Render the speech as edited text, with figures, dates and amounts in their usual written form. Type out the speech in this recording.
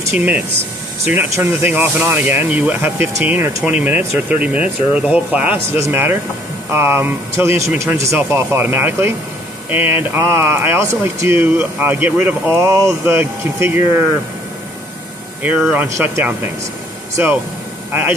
15 minutes. So you're not turning the thing off and on again. You have 15 or 20 minutes or 30 minutes or the whole class, it doesn't matter, till the instrument turns itself off automatically. And I also like to get rid of all the configure error on shutdown things. So I